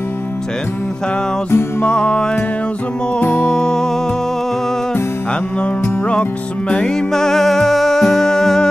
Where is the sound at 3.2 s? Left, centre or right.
Left.